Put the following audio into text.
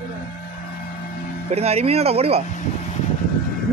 ഒരു നരിമീനടാ, ഓടി വാ.